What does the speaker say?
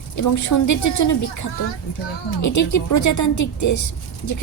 এবং সৌন্দর্যের জন্য বিখ্যাত। এটি একটি প্রজাতান্ত্রিক দেশ, যেখানে।